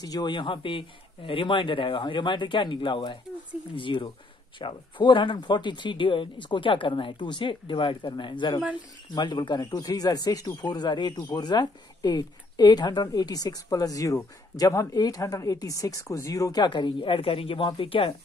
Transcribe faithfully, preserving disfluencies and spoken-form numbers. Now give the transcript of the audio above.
जो यहाँ पे रिमाइंडर आएगा रिमाइंडर क्या निकला हुआ है जीरो शाबाश four hundred forty three इसको क्या करना है टू से डिवाइड करना है जरा मल्टीपल करना है two threes are six two fours are eight two fours are eight eight hundred eighty six plus zero जब हम eight hundred eighty six को जीरो क्या करेंगे ऐड करेंगे वहां पे क्या।